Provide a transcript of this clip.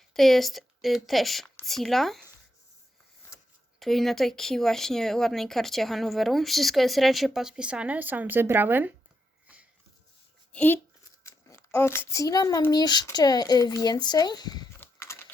To jest też Cila. Tutaj na takiej właśnie ładnej karcie Hanoweru. Wszystko jest ręcznie podpisane, sam zebrałem. I od Cila mam jeszcze więcej.